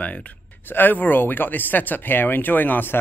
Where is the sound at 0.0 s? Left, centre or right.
Left.